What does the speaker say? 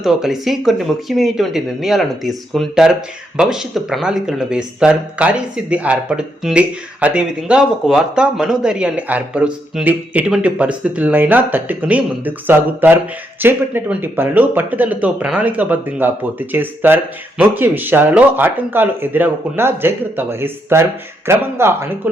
కలిసి కొన్ని ముఖ్యమైనటువంటి నిర్ణయాలను తీసుకుంటారు. భవిష్యత్తు ప్రణాళికలను వేస్తారు. కార్యసిద్ధి ఏర్పడుతుంది. అదేవిధంగా ఒక వార్త మనోధైర్యాన్ని ఏర్పరుస్తుంది. ఎటువంటి పరిస్థితులనైనా తట్టుకుని ముందుకు సాగుతారు. చేపట్టినటువంటి పనులు పట్టుదలతో ప్రణాళికాబద్ధంగా పూర్తి చేస్తారు. ముఖ్య విషయాలలో ఆటంకాలు ఎదురవ్వకుండా జాగ్రత్త వహిస్తారు. క్రమంగా అనుకూల.